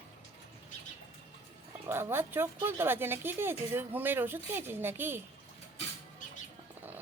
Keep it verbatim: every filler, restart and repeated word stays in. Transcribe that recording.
বাবা, চোখ খুলতে পারছি না। কি খেয়েছিস? তুই ঘুমের ওষুধ খেয়েছিস নাকি?